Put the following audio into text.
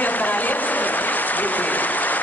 Королевские цветы.